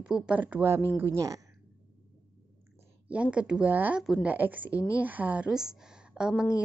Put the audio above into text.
Per 2 minggunya. Yang kedua, Bunda X ini harus mengirim.